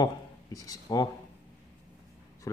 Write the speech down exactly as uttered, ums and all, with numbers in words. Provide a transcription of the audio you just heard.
This is O. So